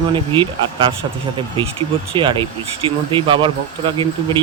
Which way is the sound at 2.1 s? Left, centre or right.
Centre.